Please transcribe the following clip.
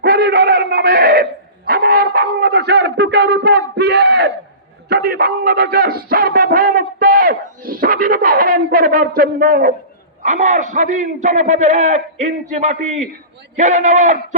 করিডোরের নামে আমার বাংলাদেশের বুকের উপর দিয়ে যদি বাংলাদেশের সার্বভৌমত্ব স্বাধীনতা হরণ করবার জন্য আমার স্বাধীন জনপদের এক ইঞ্চি মাটি কেড়ে নেওয়ার।